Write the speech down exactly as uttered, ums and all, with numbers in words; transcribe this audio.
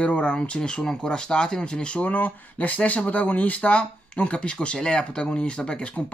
Per ora non ce ne sono ancora stati, non ce ne sono. La stessa protagonista, non capisco se è lei la protagonista perché è scomparsa.